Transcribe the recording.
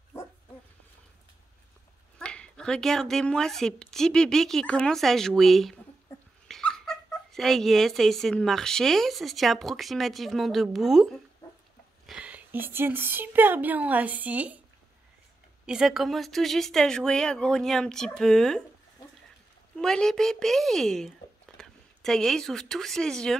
Regardez-moi ces petits bébés qui commencent à jouer. Ça y est, ça essaie de marcher, ça se tient approximativement debout. Ils se tiennent super bien assis. Et ça commence tout juste à jouer, à grogner un petit peu. Moi les bébés. Ça y est, ils ouvrent tous les yeux.